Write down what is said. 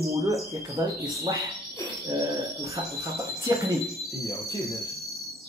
المولوع يقدر يصلح الخطأ التقني. إيه، عرفتي علاش؟